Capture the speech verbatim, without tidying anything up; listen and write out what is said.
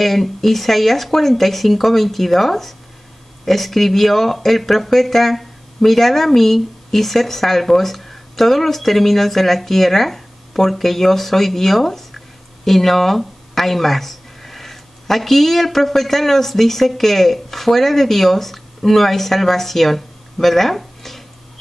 En Isaías cuarenta y cinco, veintidós escribió el profeta: Mirad a mí y sed salvos todos los términos de la tierra, porque yo soy Dios y no hay más. Aquí el profeta nos dice que fuera de Dios no hay salvación, ¿verdad?